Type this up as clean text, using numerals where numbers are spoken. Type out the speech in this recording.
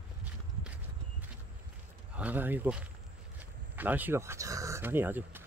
아이고, 날씨가 화창하니 아주.